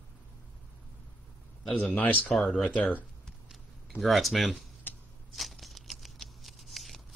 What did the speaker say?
That is a nice card right there. Congrats, man.